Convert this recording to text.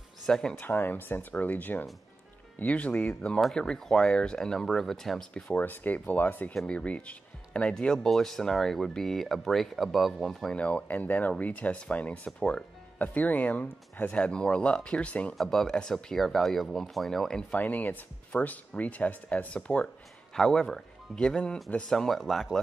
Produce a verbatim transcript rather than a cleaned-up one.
Second time since early June. Usually, the market requires a number of attempts before escape velocity can be reached. An ideal bullish scenario would be a break above one point oh and then a retest finding support. Ethereum has had more luck, piercing above S O P R value of one point oh and finding its first retest as support. However, given the somewhat lackluster